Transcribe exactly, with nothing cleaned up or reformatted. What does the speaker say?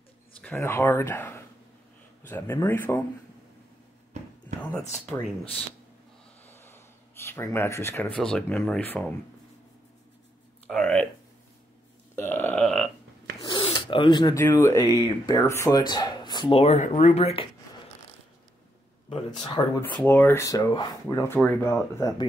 It's kind of hard. Was that memory foam? No, that's springs. Spring mattress kind of feels like memory foam. All right. Uh, I was gonna do a barefoot floor rubric, but it's hardwood floor, so we don't have to worry about that being.